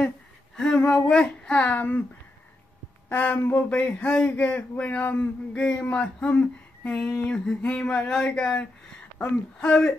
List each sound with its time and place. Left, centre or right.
0.6 s speech: centre
3.1 s speech: left
9.7 s speech: centre